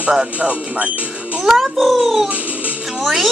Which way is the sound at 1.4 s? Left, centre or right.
Centre.